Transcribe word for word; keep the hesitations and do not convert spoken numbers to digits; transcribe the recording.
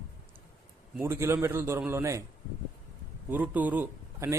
మూడు కిలోమీటర్ల దూరంలోనే ఉరుటూరు అనే.